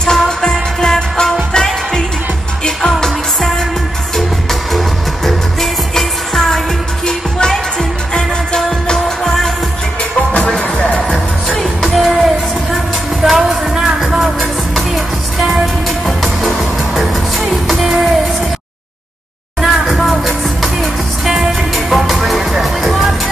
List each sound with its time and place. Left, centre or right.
0.0 s music: centre
11.1 s music: centre
19.6 s music: centre